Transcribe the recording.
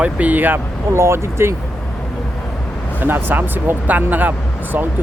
100 ปีครับโอ้หล่อจริง ๆ ขนาด 36 ตันนะครับ